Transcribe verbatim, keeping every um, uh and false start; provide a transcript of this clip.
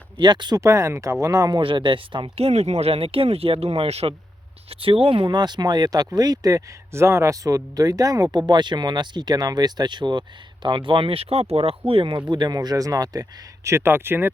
Як супенка, вона може десь там кинуть, може не кинуть. Я думаю, що в цілому у нас має так вийти. Зараз от дійдемо, побачимо, наскільки нам вистачило там два мішка, порахуємо, будемо вже знати, чи так, чи не.